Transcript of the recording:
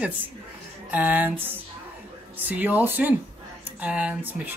And see you all soon. And make sure.